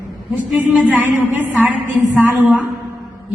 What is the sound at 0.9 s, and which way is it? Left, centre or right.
A woman's voice, right.